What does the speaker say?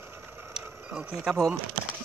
โอเคครับผม